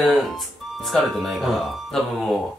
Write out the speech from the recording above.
然疲れてないから、多分もう。